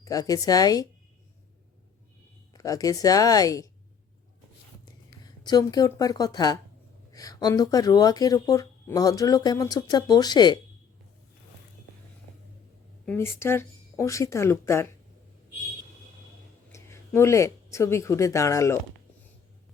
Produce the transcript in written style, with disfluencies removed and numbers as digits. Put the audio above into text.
কাকে চাই, কাকে চাই? চমকে উঠবার কথা। অন্ধকার রোয়াকের ওপর ভদ্রলোক এমন চুপচাপ বসে। মিস্টার অসি তালুকদার বলে ছবি ঘুরে দাঁড়ালো।